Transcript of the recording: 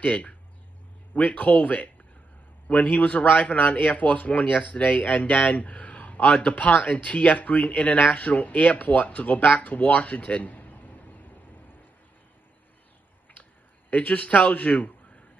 With COVID when he was arriving on Air Force One yesterday and then departing TF Green International Airport to go back to Washington. It just tells you